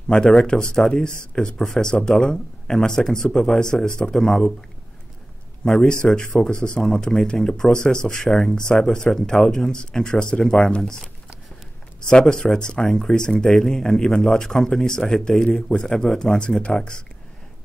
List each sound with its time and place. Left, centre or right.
0.1 s speech: centre
5.7 s speech: centre
12.1 s speech: centre